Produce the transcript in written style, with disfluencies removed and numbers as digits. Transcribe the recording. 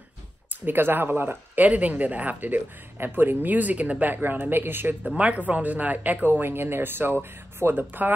Because I have a lot of editing that I have to do and putting music in the background and making sure that the microphone is not echoing in there. So for the